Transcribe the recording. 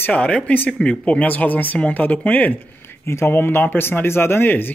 Aí eu pensei comigo, pô, minhas rodas vão ser montadas com ele, então vamos dar uma personalizada neles. E